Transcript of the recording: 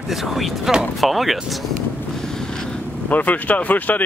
Faktiskt skitbra. Fan vad gött. Var det första?